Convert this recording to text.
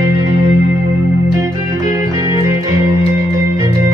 (no speech)